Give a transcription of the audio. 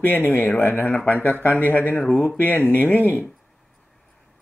නෙමෙයි, නැත්නම් පංචස්කන්ධය හැදෙන රූපය නෙමෙයි.